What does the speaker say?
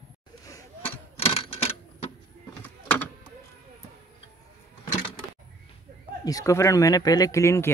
इसको फ्रेंड मैंने पहले क्लीन किया।